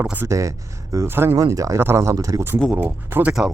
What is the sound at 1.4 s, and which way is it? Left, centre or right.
Speech, right.